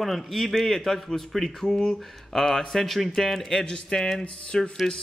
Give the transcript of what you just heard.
On eBay, I thought it was pretty cool. Centering tan, edges tan, surface.